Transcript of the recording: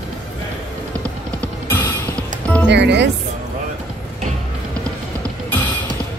There it is.